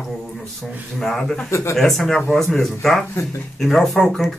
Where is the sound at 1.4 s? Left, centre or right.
Left.